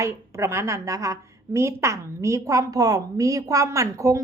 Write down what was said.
ประมาณนั้นนะคะ มีตังค์ มีความพร้อม มีความมั่นคง